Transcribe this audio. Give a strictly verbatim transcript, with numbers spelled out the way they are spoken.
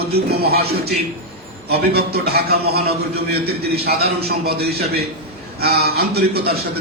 যুগ্ম মহাসচিব, অবিভক্ত ঢাকা মহানগর জমিয়তের যিনি সাধারণ সম্পাদক হিসাবে আন্তরিকতার সাথে।